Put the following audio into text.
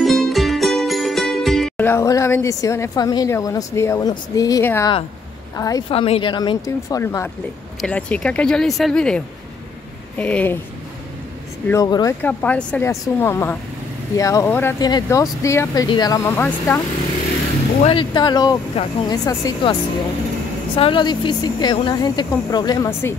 Hola, hola, bendiciones familia, buenos días, buenos días. Ay familia, lamento informarle que la chica que yo le hice el video logró escapársele a su mamá y ahora tiene 2 días perdida. La mamá está vuelta loca con esa situación. ¿Sabe lo difícil que es una gente con problemas así?